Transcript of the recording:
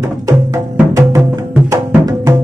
(no speech)